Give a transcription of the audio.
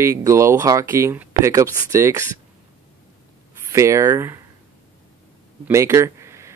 Glow Hockey, Pick Up Sticks, Fair Maker.